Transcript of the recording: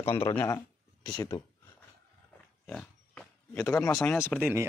Kontrolnya di situ ya. Itu kan masangnya seperti ini.